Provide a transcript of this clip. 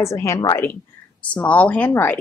Of handwriting, small handwriting.